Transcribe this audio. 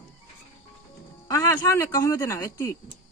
Aha, sound ekka home de na, etti.